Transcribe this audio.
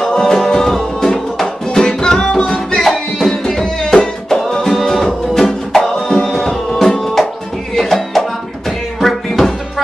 Oh, when I'm a billionaire. Oh, oh, yeah. Well, I'll be playing rugby with the